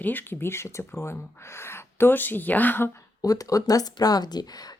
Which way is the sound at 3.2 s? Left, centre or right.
Left.